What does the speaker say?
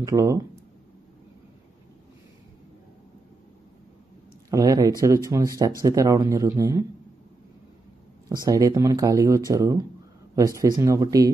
ఇంట్లో. అలాగే right side వచ్చి మనకి స్టెప్స్ అయితే రావడం జరుగుతుంది. సైడ్ అయితే మనకి ఖాళీగా వచ్చారు. వెస్ట్ ఫేసింగ్ కాబట్టి.